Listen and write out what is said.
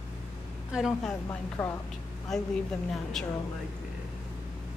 I don't have mine cropped. I leave them natural. Yeah, I like that.